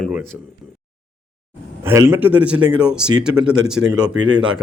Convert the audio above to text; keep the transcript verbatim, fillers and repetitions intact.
പങ്കുവച്ചത്. Helmet ധരിച്ചില്ലെങ്കിലോ seat belt ധരിച്ചില്ലെങ്കിലോ പിഴ ഈടാക്കുന്ന.